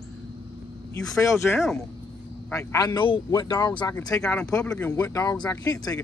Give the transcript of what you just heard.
You failed your animal. Like, I know what dogs I can take out in public and what dogs I can't take.